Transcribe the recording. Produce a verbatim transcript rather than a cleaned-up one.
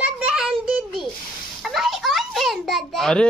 बहन दीदी अब भाई और बहन दादा। अरे।